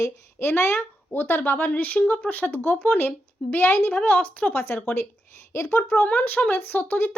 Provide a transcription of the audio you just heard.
এনায়া ও তার বাবা নৃসিংহপ্রসাদ গোপনে বেআইনিভাবে অস্ত্র পাচার করে। এরপর প্রমাণ সমেত সত্যজিৎ।